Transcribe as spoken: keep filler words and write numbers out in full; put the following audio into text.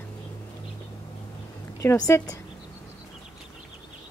Juno, sit.